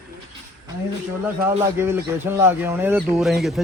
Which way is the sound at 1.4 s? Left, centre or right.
Centre.